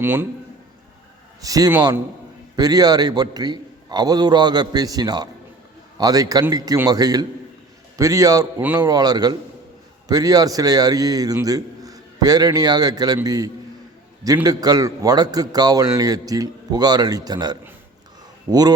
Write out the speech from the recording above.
முன் சீமான் பெரியாரை பற்றி அவதூறாக பேசினார். அதை கண்டிக்கும் வகையில் பெரியார் உணர்வாளர்கள் பெரியார் சிலை அருகே இருந்து பேரணியாக கிளம்பி திண்டுக்கல் வடக்கு காவல் நிலையத்தில் புகார் அளித்தனர்.